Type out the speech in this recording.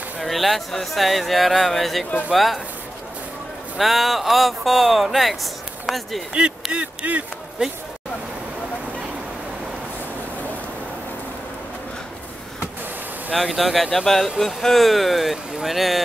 Alhamdulillah selesai ziarah Masjid Quba. Now off for next masjid. Eat, eat, eat. Hey. Now kita kat Jabal Uhud, di mana